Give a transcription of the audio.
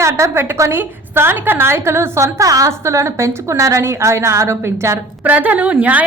అడ్డం పెట్టుకొని స్థానిక నాయకులు సొంత ఆస్తులను పెంచుకున్నారని ఆయన ఆరోపించారు. ప్రజలు న్యాయ